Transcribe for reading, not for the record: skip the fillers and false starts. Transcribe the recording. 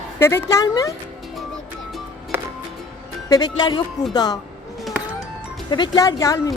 Bebekler mi? Bebekler. Bebekler yok burada. Bebekler gelmiyor.